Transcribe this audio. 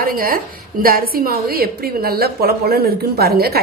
பாருங்க, இந்த அரிசி மாவு எப்படி நல்லா பொல பொலன்னு இருக்குன்னு பாருங்க.